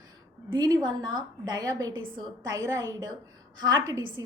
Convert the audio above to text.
దీనివలన diabetes, thyroid, heart disease.